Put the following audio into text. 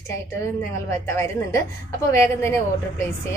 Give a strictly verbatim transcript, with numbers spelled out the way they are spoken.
ആയിട്ട് ഞങ്ങൾ വരുന്നുണ്ട്. അപ്പോൾ വേഗം തന്നെ ഓർഡർ പ്ലേസ് ചെയ്യുക.